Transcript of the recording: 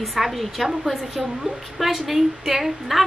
Sabe, gente, é uma coisa que eu nunca imaginei ter na